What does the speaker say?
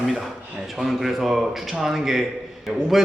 네, 저는 그래서 추천하는 게.